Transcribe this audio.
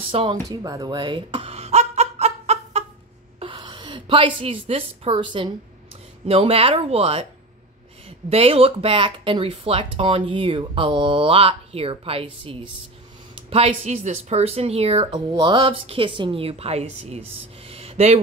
Song too, by the way. Pisces, this person, no matter what, they look back and reflect on you a lot here, Pisces. Pisces, this person here loves kissing you, Pisces. They